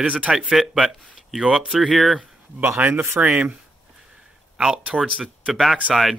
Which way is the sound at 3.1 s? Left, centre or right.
Centre.